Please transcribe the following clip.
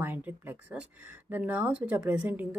Myenteric plexus. The nerves which are present in the